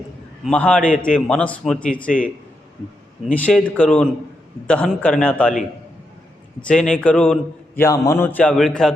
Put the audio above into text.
महाड येथे मनुस्मृतीचे निषेध करून दहन करण्यात आली, जेणेकरून या मनूच्या विळख्यात.